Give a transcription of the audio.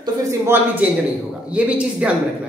तो फिर सिंबल भी चेंज नहीं होगा। ये भी चीज ध्यान में रखना।